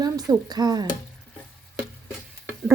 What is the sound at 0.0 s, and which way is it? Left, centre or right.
Speech, right.